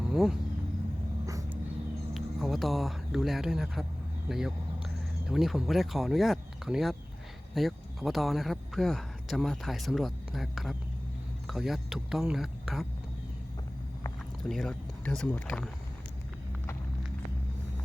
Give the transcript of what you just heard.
อบตดูแลด้วยนะครับนายก แต่วันนี้ผมก็ได้ขออนุญาต นายกอบตนะครับ เพื่อจะมาถ่ายสำรวจนะครับ ขออนุญาตถูกต้องนะครับ ตัวนี้เราเดินสำรวจกัน